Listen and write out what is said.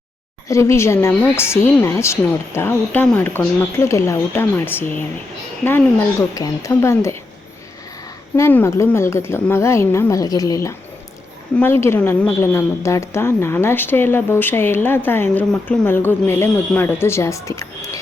ರಿವಿಷನ್ನ ಮುಗಿಸಿ ಮ್ಯಾಚ್ ನೋಡ್ತಾ ಊಟ ಮಾಡ್ಕೊಂಡು ಮಕ್ಕಳಿಗೆಲ್ಲ ಊಟ ಮಾಡಿಸಿ ನಾನು ಮಲ್ಗೋಕೆ ಅಂತ ಬಂದೆ. ನನ್ನ ಮಗಳು ಮಲಗಿದ್ಲು, ಮಗ ಇನ್ನೂ ಮಲಗಿರಲಿಲ್ಲ. ಮಲಗಿರೋ ನನ್ನ ಮಗಳನ್ನ ಮುದ್ದಾಡ್ತಾ, ನಾನಷ್ಟೇ ಅಲ್ಲ, ಬಹುಶಃ ಎಲ್ಲ ತಾಯಂದರು ಮಕ್ಕಳು ಮಲಗಿದ ಮೇಲೆ ಮುದ್ದು ಮಾಡೋದು ಜಾಸ್ತಿ.